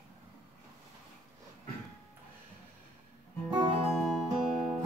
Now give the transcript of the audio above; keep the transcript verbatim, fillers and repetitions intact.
(no speech)